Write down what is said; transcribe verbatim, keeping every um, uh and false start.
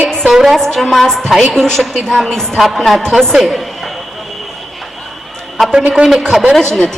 સૌરાષ્ટ્રમાં સ્થાયી ગુરુ શક્તિધામની સ્થાપના થશે, આપણને કોઈને ખબર જ નથી.